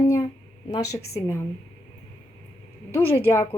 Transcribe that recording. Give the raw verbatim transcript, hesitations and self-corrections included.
Наших семян. Дуже дякую.